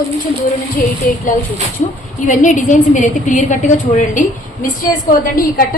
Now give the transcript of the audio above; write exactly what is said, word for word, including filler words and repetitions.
కొంచెం దూరం నుంచి ఎయిట్ ఎయిట్ లాగా చూపించు. ఇవన్నీ డిజైన్స్ మీరైతే క్లియర్ కట్ గా చూడండి, మిస్ చేసుకోవద్దండి. ఈ కట్ట.